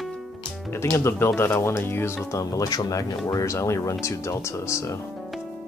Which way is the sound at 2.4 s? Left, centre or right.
Left.